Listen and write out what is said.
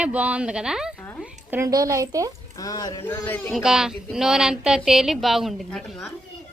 బాగుంది కదా. 2 రోజులు అయితే 2 రోజులు అయితే ఇంకా నూనె అంతా తేలి బాగుండింది.